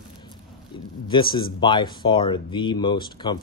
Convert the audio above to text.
This is by far the most comfortable.